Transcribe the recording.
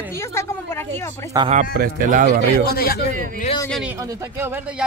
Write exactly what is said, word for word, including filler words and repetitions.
Está como por aquí, va por este. Ajá, por este lado, arriba. Donde ya, mire, don Johnny, donde está quedó verde ya.